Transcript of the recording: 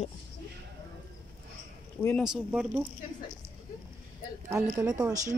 وهنا صوف برضو على 23.